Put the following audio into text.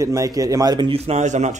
Didn't make it. It might have been euthanized. I'm not